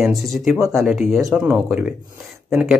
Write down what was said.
NCC ଥିବ, ତାହେଲେ ଏଠି ୟେସ୍ ଅର୍ ନୋ କରିବେ। ଦେନ୍।